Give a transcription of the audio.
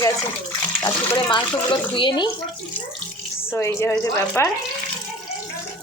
ঠিক আছে, তাড়াতাড়ি করে মাংসগুলো ধুয়ে নিই। তো এই যে হয়েছে ব্যাপার।